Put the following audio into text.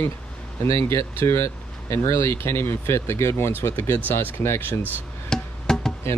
And then get to it, and really you can't even fit the good ones with the good size connections in.